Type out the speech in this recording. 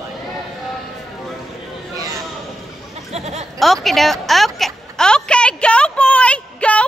Okay, no, okay. Okay, go, boy. Go,